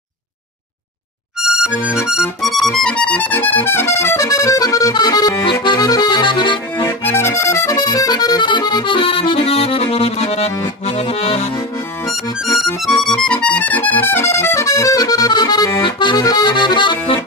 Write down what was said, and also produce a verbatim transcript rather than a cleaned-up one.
(no speech)